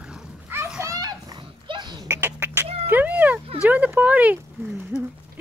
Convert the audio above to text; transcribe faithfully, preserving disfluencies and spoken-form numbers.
I can't. Come here, join the party.